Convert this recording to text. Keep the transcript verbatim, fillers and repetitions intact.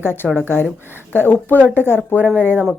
കച്ചവടക്കാരും. ഉപ്പ് തൊട്ട് കർപ്പൂരം വരെ നമുക്ക്.